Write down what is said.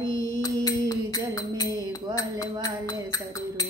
जल में ग्वाल वाल सर।